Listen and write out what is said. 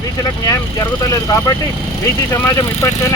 బీసీలకు న్యాయం జరుగుతలేదు. కాబట్టి బీసీ సమాజం ఇప్పటికైనా.